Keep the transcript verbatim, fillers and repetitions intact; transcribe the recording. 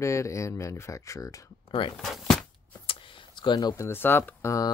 And manufactured. All right, let's go ahead and open this up. Um,